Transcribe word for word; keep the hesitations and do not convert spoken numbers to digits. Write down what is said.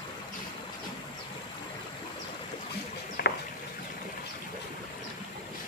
(no speech)